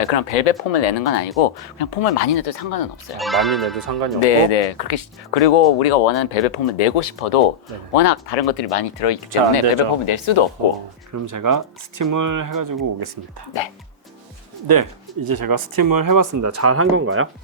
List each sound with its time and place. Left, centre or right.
0.0 s speech: left
3.2 s speech: centre
3.8 s speech: right
4.2 s speech: left
7.9 s speech: left
8.7 s speech: left
11.1 s speech: right
14.7 s speech: right